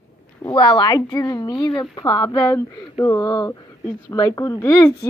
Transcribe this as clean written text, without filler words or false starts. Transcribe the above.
Well, I didn't mean a problem. Oh, it's my condition.